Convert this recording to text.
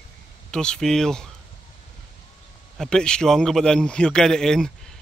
Does feel a bit stronger, but then you'll get it in.